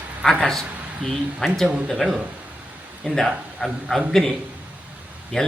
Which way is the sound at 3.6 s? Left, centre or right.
Centre.